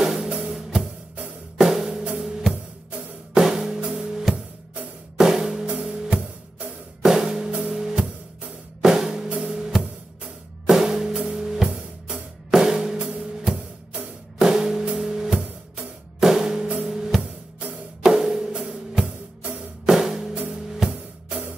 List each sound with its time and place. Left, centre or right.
0.0 s music: centre
1.9 s drum kit: centre
5.1 s music: centre
7.0 s drum: centre
7.6 s music: centre
8.8 s drum kit: centre
9.5 s music: centre
14.4 s music: centre